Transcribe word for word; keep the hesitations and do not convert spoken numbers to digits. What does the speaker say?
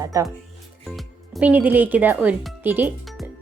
കേട്ടോ. പിന്നെ ഇതിലേക്ക് ഇതാ ഒരിത്തിരി.